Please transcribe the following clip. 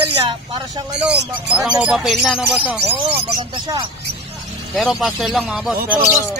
Niya, para siyang ano, maganda siya. Parang Opapel na, no, boss, no? Oo, maganda siya. Pero pastel lang, mga boss. pero Opo, boss.